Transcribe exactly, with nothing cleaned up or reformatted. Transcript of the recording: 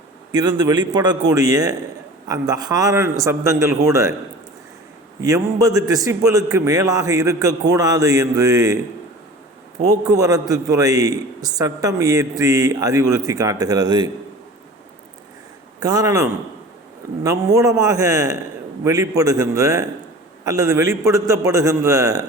இருந்து வெளிப்படக்கூடிய அந்த ஹாரன் சப்தங்கள் கூட எண்பது டெசிபலுக்கு மேலாக இருக்கக்கூடாது என்று போக்குவரத்து துறை சட்டம் இயற்றி அறிவுறுத்தி காட்டுகிறது. காரணம், நம் மூலமாக வெளிப்படுகின்ற அல்லது வெளிப்படுத்தப்படுகின்ற.